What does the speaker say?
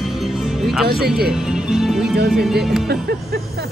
We does end it. We does end it.